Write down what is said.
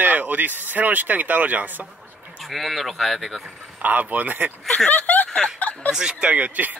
어디 새로운 식당이 따로지 않았어? 중문으로 가야 되거든. 아, 뭐네. 무슨 식당이었지?